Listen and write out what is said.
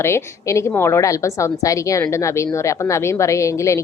പറയും, എനിക്ക് മോളോട് അല്പം സംസാരിക്കാനുണ്ട് നവീൻ എന്ന് പറയും. അപ്പം നവീൻ പറയും, എങ്കിൽ എനിക്ക്.